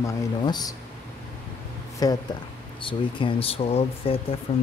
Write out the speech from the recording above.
Minus theta. So we can solve theta from